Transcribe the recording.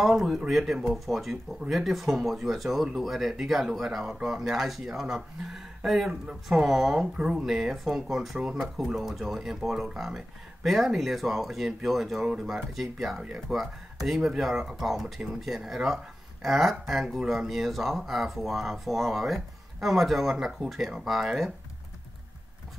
Reactive for reactive form module ကကျွန်တော်တို့လိုအပ်တဲ့အဓိကလိုအပ်တာတော့အများကြီးရှိအောင်နော်။အဲဒီ form group နဲ့ form control နှစ်ခုလုံးကိုကျွန်တော် import လုပ်ထားမယ်။ဘယ်ကနေလဲဆိုတော့အရင်ပြောရင်ကျွန်တော်တို့ဒီမှာအရိပ်ပြပြီးအခုကအရိပ်မပြတော့အကောင်မထင်ဘူးဖြစ်နေ။အဲ့တော့ angular မြင်းဆောင် R4 form ပါပဲ။အဲ့မှာကျွန်တော်ကနှစ်ခုထည့်မှာပါရတယ်။